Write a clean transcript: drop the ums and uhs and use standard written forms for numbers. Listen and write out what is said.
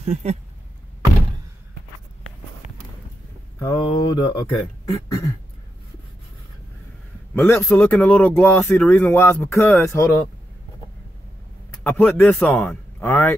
Hold up. Okay. My lips are looking a little glossy. The reason why is because, hold up, I put this on. All right.